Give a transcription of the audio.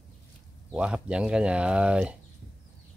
Quá hấp dẫn cả nhà ơi.